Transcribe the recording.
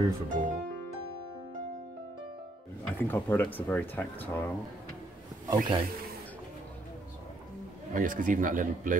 Movable. I think our products are very tactile. Okay. Oh yes, because even that little blue.